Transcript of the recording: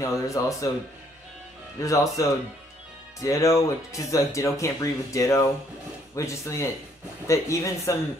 There's also Ditto, because like Ditto can't breed with Ditto, which is something that even some